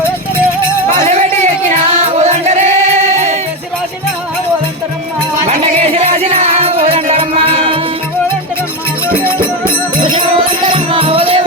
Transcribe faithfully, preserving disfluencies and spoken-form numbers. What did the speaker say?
బండబెట్టి ఎక్కినా ఓదంటరే. రాసిన ఓదంటారమ్మా. బండకేసి రాసిన ఓదంటారమ్మా. ఓదంటారమ్మా. ఓదంటారమ్మా. ఓ.